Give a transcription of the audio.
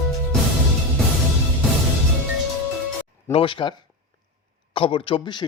নমস্কার, খবর 24।